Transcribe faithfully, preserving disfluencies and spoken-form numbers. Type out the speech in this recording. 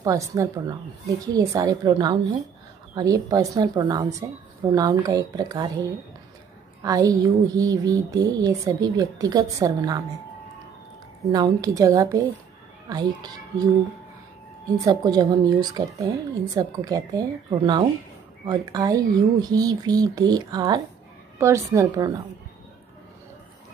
Personal pronoun. देखिए ये सारे प्रोनाउन हैं और ये पर्सनल प्रोनाउंस हैं। प्रोनाउन का एक प्रकार है ये। I, you, he, we, they ये सभी व्यक्तिगत सर्वनाम हैं। नाउन की जगह पे आई, यू, इन सबको जब हम यूज़ करते हैं इन सबको कहते हैं प्रोनाउन। और I, you, he, we, they are personal pronoun.